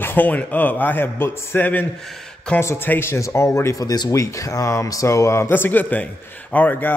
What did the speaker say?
Blowing up. I have booked 7 consultations already for this week. So that's a good thing. All right, guys.